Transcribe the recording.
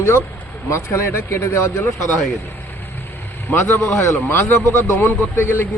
মাঝখানে এটা কেটে দেওয়ার জন্য সাদা হয়ে গেছে, মাজরা পোকা হয়ে গেল। মাজরা পোকা দমন করতে গেলে।